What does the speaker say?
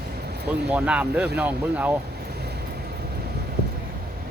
เบิ่งหม้อน้ำเด้อพี่น้อง เบิ่งเอา